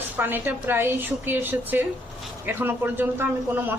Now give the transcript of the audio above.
পানিটা প্রায় শুকিয়ে এসেছে। এখনো পর্যন্ত আমি কোনো